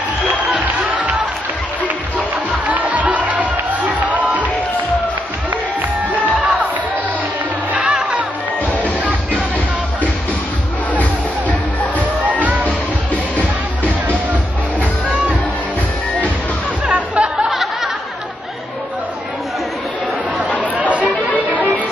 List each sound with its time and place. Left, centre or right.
0.7 s music: right
2.6 s music: right
5.8 s music: right
7.7 s music: right
11.0 s music: left
12.2 s music: right
15.0 s music: right
16.8 s music: right